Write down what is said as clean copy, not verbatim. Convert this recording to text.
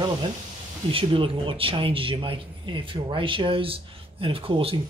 Relevant, you should be looking at what changes you're making in air fuel ratios, and of course in